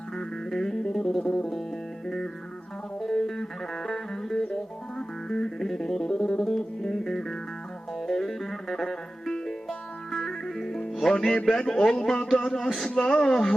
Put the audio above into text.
Hani ben olmadan asla.